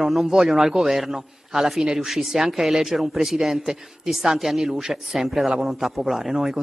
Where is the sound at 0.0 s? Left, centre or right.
Centre.